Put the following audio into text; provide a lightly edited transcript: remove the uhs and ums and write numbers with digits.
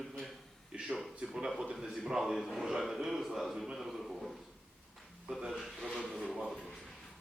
Людьми, і щоб ці поля потім не зібрали і врожай не вивезли, а з людьми не розрахувалися. Це теж треба не забувати про це.